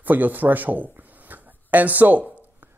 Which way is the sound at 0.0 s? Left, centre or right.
Right.